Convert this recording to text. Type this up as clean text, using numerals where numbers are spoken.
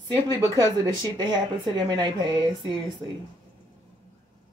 Simply because of the shit that happened to them in their past. Seriously.